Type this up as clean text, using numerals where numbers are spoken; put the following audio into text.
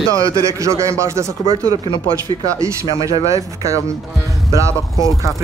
Então, eu teria que jogar embaixo dessa cobertura, porque não pode ficar... Ixi, minha mãe já vai ficar braba com colocar.